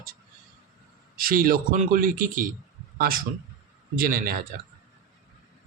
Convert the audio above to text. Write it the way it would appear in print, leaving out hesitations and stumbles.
সেই লক্ষণগুলি কী কী, আসুন জেনে নেওয়া যাক।